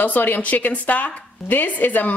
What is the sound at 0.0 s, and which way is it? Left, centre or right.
A woman's voice, left.